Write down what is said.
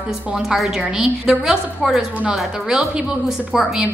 This whole entire journey. The real supporters will know that. The real people who support me have